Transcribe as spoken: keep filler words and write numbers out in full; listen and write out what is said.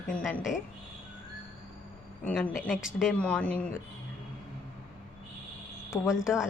జరిగిందండి. ఇంకండి next day morning పువ్వులతో.